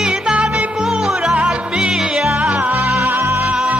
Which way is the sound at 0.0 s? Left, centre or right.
Centre.